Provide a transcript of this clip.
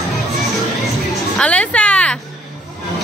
Alyssa!